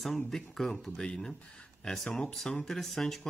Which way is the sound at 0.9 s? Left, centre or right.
Centre.